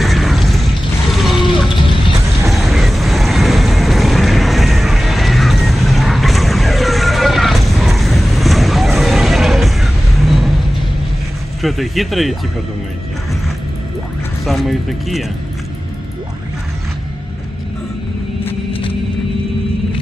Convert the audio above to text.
Что, ты хитрые, типа, думаете? Самые такие?